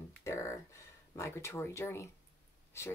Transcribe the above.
their migratory journey. Sure.